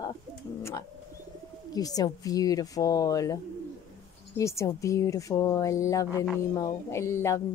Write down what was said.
You're so beautiful. You're so beautiful. I love the Nemo. I love